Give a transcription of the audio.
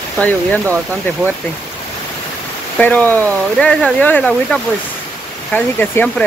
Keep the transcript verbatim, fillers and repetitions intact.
Está lloviendo bastante fuerte. Pero gracias a Dios el agüita pues casi que siempre.